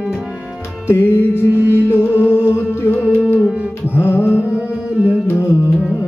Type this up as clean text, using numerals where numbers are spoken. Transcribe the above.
तेजिलो त्यो भालमा।